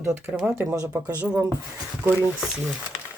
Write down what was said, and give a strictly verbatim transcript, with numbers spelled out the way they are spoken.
Буду відкривати, може, покажу вам корінці.